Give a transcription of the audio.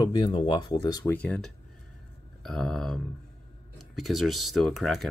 It'll be in the WAFL this weekend because there's still a crack in